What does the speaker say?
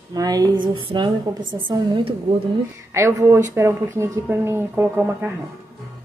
Mas o frango, em compensação, muito gordo. Muito... Aí eu vou esperar um pouquinho aqui pra mim colocar o macarrão.